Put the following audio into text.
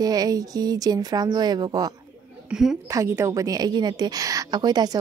ꯑꯩꯒꯤ ꯌꯦꯟ ꯐꯥꯔꯝ ꯂꯣꯏꯌꯦꯕꯀꯣ꯫ ꯐꯥꯒꯤ ꯇꯧꯕꯅꯦ, ꯑꯩꯒꯤ ꯅꯠꯇꯦ, ꯑꯩꯈꯣꯏ ꯇꯥꯆꯧ꯫